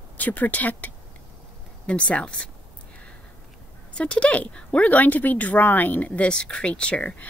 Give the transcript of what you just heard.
to protect themselves. So today, we're going to be drawing this creature.